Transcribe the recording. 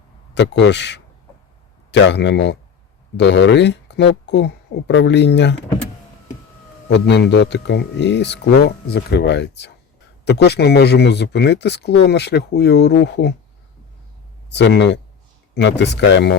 Також тягнемо догори кнопку управління одним дотиком, і скло закривається. Також ми можемо зупинити скло на шляху його руху. Це ми натискаємо.